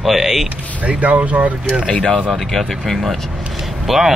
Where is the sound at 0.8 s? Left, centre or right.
Right.